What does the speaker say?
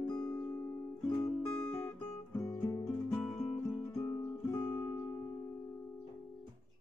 (no speech)